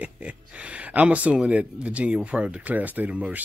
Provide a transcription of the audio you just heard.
I'm assuming that Virginia will probably declare a state of emergency.